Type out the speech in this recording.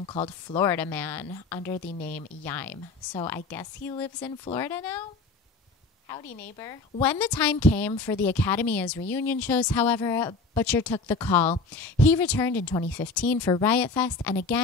Called Florida Man under the name Yime. So I guess he lives in Florida now? Howdy, neighbor. When the time came for the Academia's reunion shows, however, Butcher took the call. He returned in 2015 for Riot Fest and again